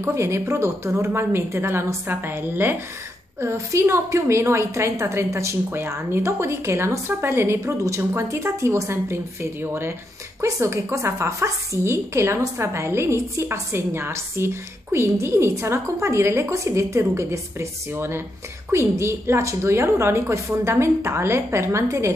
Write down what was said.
Viene prodotto normalmente dalla nostra pelle fino più o meno ai 30-35 anni, dopodiché la nostra pelle ne produce un quantitativo sempre inferiore. Questo che cosa fa? Fa sì che la nostra pelle inizi a segnarsi, quindi iniziano a comparire le cosiddette rughe di espressione. Quindi l'acido ialuronico è fondamentale per mantenere